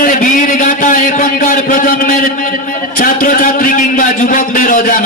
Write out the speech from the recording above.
বীর গাথা এখনকার প্রজন্মের ছাত্রছাত্রী কিংবা যুবকদের অজানা।